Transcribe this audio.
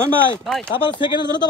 ভাই, তারপর সেকেন্ডের জন্য তো।